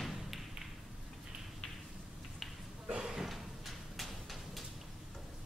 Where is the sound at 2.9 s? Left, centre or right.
Centre.